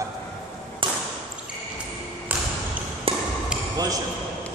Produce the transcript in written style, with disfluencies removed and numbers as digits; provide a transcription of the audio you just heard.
One shot.